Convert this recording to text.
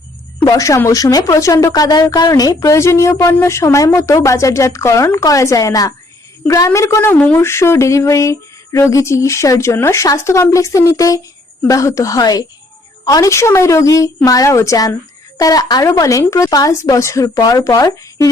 বর্ষা মৌসুমে প্রচণ্ড কাদার কারণে প্রয়োজনীয় পণ্য সময় মতো বাজারজাতকরণ করা যায় না। গ্রামের কোনো মুমূর্ষু ডেলিভারি রোগী চিকিৎসার জন্য স্বাস্থ্য কমপ্লেক্সে নিতে ব্যাহত হয়। অনেক সময় রোগী মারাও যান। তারা আরো বলেন, 5 বছর পর পর।